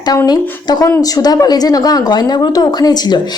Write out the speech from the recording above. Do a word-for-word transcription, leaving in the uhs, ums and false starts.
একটাও নেই। তখন সুধা বলে যে না, গয়নাগুলো তো ওখানেই ছিল।